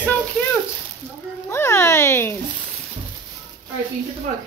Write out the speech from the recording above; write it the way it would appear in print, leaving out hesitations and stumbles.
So cute. Nice. All right, Bean, get the mug.